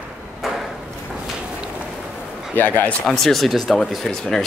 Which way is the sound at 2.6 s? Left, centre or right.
Left.